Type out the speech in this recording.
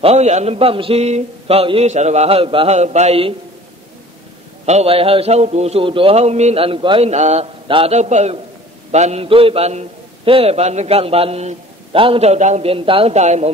ႁွင်ႉယၢၼ်ပမ်ႉသီး ထွၵ်ႈယီႈသတ်ႉတဝႃႇ ႁႂ်ႈၵႂႃႇႁႂ်ႈပႆ ႁႂ်ႈဝႆႈႁႂ်ႈသဝ်း တူဝ်သူတူဝ်ႁဝ်း မိၼ်းဢၼ်ၵွႆၼႃႇ တႃႇတၵ်းပႂ်ႉပၼ်တူၺ်းပၼ် ႁႄႉပၼ်ၵၢင်ႈပၼ် တၢင်းထဝ်ႈတၢင်းပဵၼ်တၢင်းတၢႆ မဝ်